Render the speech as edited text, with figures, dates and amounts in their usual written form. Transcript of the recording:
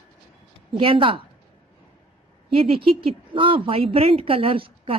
गेंदा, ये देखिए कितना वाइब्रेंट कलर्स का।